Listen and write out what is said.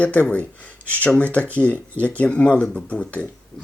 Ви, що ми такі, які мали б бути?